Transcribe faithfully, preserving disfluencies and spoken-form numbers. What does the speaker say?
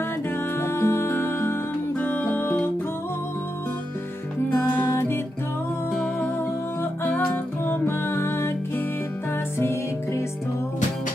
Damgo ko nga dito ako makita si Kristo.